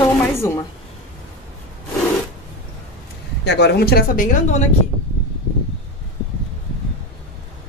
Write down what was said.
Mais uma. E agora vamos tirar essa bem grandona aqui.